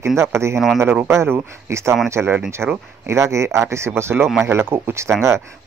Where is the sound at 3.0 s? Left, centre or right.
Right.